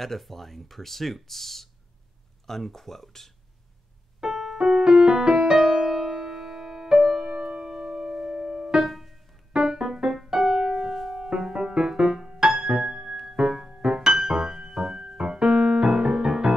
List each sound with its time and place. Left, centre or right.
0.0 s speech: centre
4.2 s keyboard: centre
4.6 s music: centre
8.8 s music: centre
9.6 s keyboard: centre
10.2 s music: right
10.9 s music: centre
11.1 s music: centre
12.7 s music: right